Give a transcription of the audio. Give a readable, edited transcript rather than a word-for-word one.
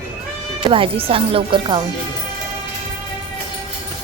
भाजी सांग लवकर खाऊन.